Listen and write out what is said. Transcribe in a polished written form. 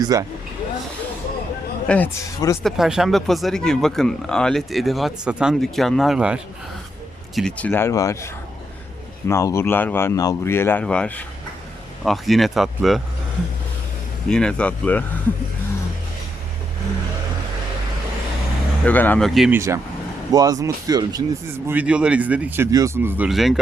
Güzel. Evet, burası da Perşembe Pazarı gibi. Bakın alet edevat satan dükkanlar var. Kilitçiler var. Nalburlar var, nalburiyeler var. Ah yine tatlı. Yine tatlı. Yok anam yok, yemeyeceğim. Boğazımı tutuyorum. Şimdi siz bu videoları izledikçe diyorsunuzdur, Cenk.